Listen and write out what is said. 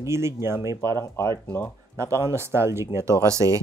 Gilid niya may parang art, no? Napaka-nostalgic nito kasi.